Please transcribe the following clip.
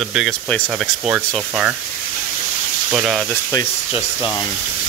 The biggest place I've explored so far. But this place just